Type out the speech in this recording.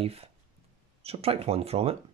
Subtract 1 from it.